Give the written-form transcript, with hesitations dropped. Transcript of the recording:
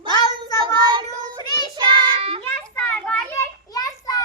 Bounce the ball to Trisha. Yes, sir. Got it? Yes, sir.